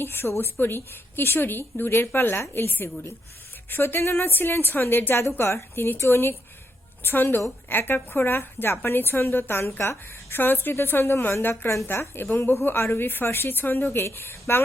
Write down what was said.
সবুজপরী, কিশোরী, দূরের পাল্লা, এলসেগুড়ি। সত্যেন্দ্রনাথ ছিলেন ছন্দের জাদুকর। তিনি চৈনিক ছন্দ একাক্ষরা, জাপানি ছন্দ তানকা, সংস্কৃত ছন্দ মন্দাক্রান্তা এবং বহু আরবি ফার্সি ছন্দকে বাংলা।